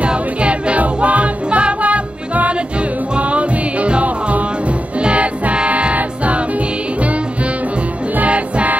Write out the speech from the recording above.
Till we get real warm, but what we're gonna do won't be no harm. Let's have some heat. Let's have.